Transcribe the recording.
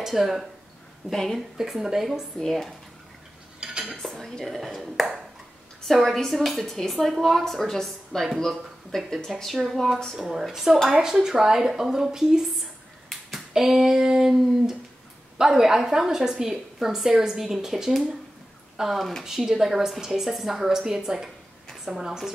To Banging? Fixing the bagels? Yeah. I'm excited. So are these supposed to taste like lox or just like look like the texture of lox or? So I actually tried a little piece, and by the way, I found this recipe from Sarah's Vegan Kitchen. She did like a recipe taste test. It's not her recipe, it's like someone else's.